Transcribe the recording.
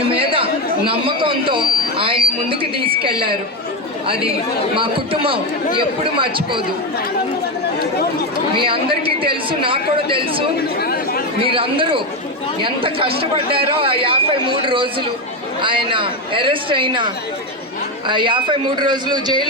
మీద నమ్మకంతో ఆయన ముందుకు తీసుకెళ్లారు. అది మా కుటుంబం ఎప్పుడు మర్చిపోదు. మీ అందరికీ తెలుసు, నాకు కూడా తెలుసు, మీరందరూ ఎంత కష్టపడ్డారో ఆ 53 రోజులు ఆయన అరెస్ట్ అయిన ఆ 53 రోజులు జైలు.